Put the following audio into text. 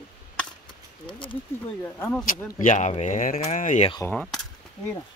Viste, güey. Ah, no, 60. Ya, verga, viejo. Mira.